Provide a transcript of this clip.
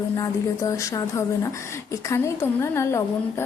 না দিলে তো আর স্বাদ হবে না। এখানেই তোমরা না লবণটা।